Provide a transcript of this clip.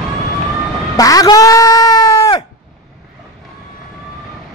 भागो।